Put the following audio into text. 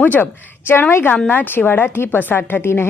મુજબ ચણવઈ ગામના છેવાડાથી પસાર થતી નહેર.